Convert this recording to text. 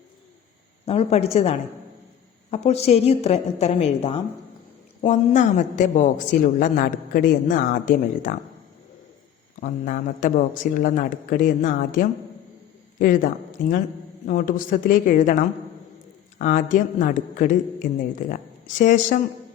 നമ്മൾ പഠിച്ചതാണ്. അപ്പോൾ ശരി ഉത്തരം എഴുതാം. ഒന്നാമത്തെ ബോക്സിലുള്ള നടുക്കട് എന്ന് ആദ്യം എഴുതാം. ഒന്നാമത്തെ ബോക്സിലുള്ള നടുക്കട് എന്ന് ആദ്യം എഴുതാം. നിങ്ങൾ നോട്ട് പുസ്തകത്തിലേക്ക് എഴുതണം. ആദ്യം നടുക്കട് എന്നെഴുതുക. ശേഷം